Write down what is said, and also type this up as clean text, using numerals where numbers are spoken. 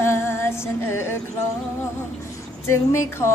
ฉันเออคลอ จึงไม่ขอ